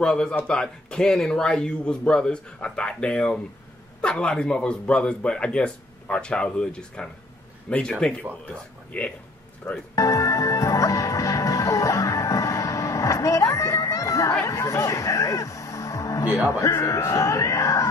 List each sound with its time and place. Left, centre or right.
0.0 s a man's voice: centre
8.9 s a man's voice: centre
9.9 s music: left
16.4 s speech: left